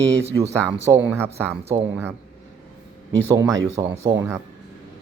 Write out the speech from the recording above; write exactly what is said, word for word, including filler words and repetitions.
มีอยู่สามทรงนะครับสามทรงนะครับ มีทรงใหม่อยู่สองทรงนะครับ